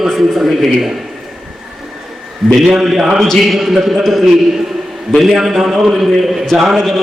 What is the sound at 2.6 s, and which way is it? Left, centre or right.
A man's voice, centre.